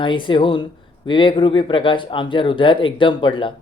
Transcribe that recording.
नाहीसे होऊन विवेकरूपी प्रकाश आमच्या हृदयात एकदम पडला.